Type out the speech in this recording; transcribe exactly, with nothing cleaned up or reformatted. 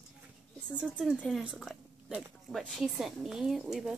This is what the containers look like. Like what she sent me. We both.